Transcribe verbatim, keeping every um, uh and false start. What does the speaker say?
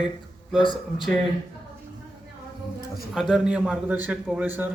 Plus आमचे आदरणीय मार्गदर्शक पवळे सर.